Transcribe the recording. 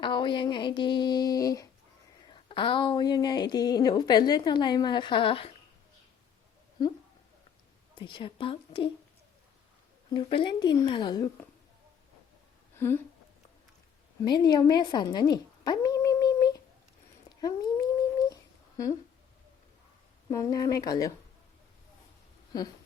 เอายังไงดี เอายังไงดี หนูไปเล่นอะไรมาคะ หึ เด็กชายเป้าจี หนูไปเล่นดินมาเหรอลูก หึ แม่เลียวแม่สั่นนะนี่ไปมีมีมีมี เอามีมีมีมีหึ มองหน้าแม่ก่อนเร็ว